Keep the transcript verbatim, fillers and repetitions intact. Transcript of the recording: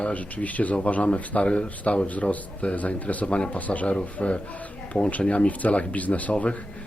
Rzeczywiście zauważamy stary, stały wzrost zainteresowania pasażerów połączeniami w celach biznesowych.